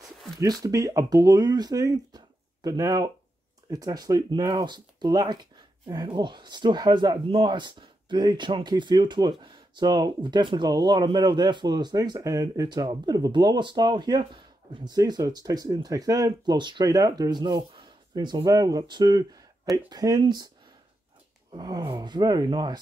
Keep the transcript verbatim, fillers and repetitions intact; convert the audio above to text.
It used to be a blue thing, but now it's actually now black, and oh, still has that nice big chunky feel to it. So we've definitely got a lot of metal there for those things, and it's a bit of a blower style here. You can see, so it takes in, takes out, blows straight out. There is no things on there. We've got two eight pins. Oh, very nice.